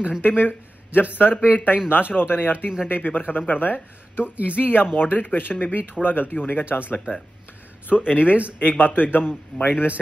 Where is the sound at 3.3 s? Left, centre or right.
Left.